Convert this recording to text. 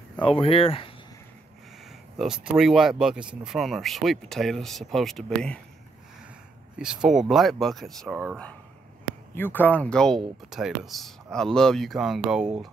Over here, those three white buckets in the front are sweet potatoes, supposed to be. These four black buckets are Yukon Gold potatoes. I love Yukon Gold.